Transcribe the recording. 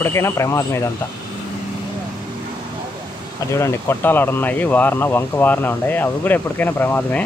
ఎప్పటికైనా ప్రమాదం ఇదంతా. అది చూడండి, కొట్టాలు ఆడున్నాయి, వారన వంక వారన ఉన్నాయి, అవి కూడా ఎప్పటికైనా ప్రమాదమే.